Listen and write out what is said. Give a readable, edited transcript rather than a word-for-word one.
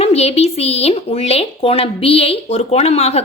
ABCயின் உள்ளே கோணம் BI ஒரு கோணமாக.